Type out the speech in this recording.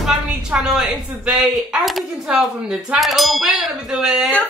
Family channel, and today, as you can tell from the title, we're gonna be doing the